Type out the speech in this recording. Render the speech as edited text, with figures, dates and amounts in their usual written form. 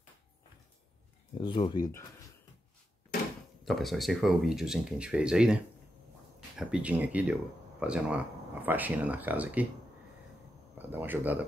Resolvido. Então, pessoal, esse aí foi o videozinho que a gente fez aí, né? Rapidinho aqui, deu fazendo uma faxina na casa aqui, pra dar uma ajudada.